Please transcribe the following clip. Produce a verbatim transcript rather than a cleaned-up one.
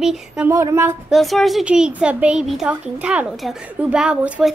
The motor mouth, the source of cheeks, a baby talking tattletale who babbles with.